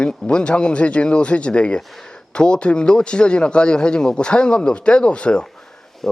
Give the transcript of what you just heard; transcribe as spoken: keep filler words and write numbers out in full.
문 잠금 스위치, 윈도우 스위치 네 개. 도어 트림도 찢어지나 까지거나 해진 거 없고 사용감도 없, 때도 없어요.